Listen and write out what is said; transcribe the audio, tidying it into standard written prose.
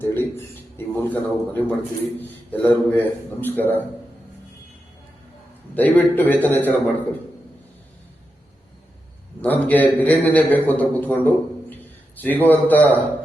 ಅಂತೇಳಿ ಈ ಮೂಲಕ ನಾವು ಮನವಿ ಮಾಡ್ತೀವಿ. ಎಲ್ಲರಿಗೂ ನಮಸ್ಕಾರ. ದಯವಿಟ್ಟು ವೇತನ ಹೆಚ್ಚಳ ಮಾಡ್ಕೊಳ್ಳಿ. ನನಗೆ ಬಿರಿಯಾನಿನೇ ಬೇಕು ಅಂತ ಕೂತ್ಕೊಂಡು ಸಿಗುವಂತ.